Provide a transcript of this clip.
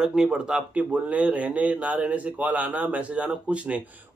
नहीं पड़ता, आपके बोलने रहने ना रहने से, कॉल आना मैसेज आना कुछ नहीं।